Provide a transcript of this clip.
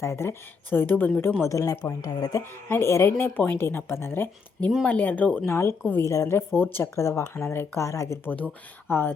ಇದ್ದಾರೆ. ಸೊ ಇದು ಬಂದ್ಬಿಟ್ಟು ಮೊದಲನೇ ಪಾಯಿಂಟ್ ಆಗಿರುತ್ತೆ. ಆ್ಯಂಡ್ ಎರಡನೇ ಪಾಯಿಂಟ್ ಏನಪ್ಪ ಅಂತಂದರೆ, ನಿಮ್ಮಲ್ಲಿ ಯಾರಾದರೂ ನಾಲ್ಕು ವೀಲರ್, ಅಂದರೆ ಫೋರ್ ಚಕ್ರದ ವಾಹನ, ಅಂದರೆ ಕಾರ್ ಆಗಿರ್ಬೋದು.